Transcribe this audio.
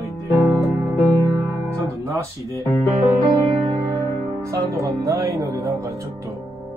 いんで、サンドなしで、サンドがないので、なんかちょっと。